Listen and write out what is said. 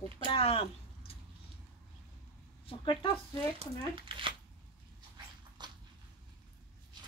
Porque tá seco, né?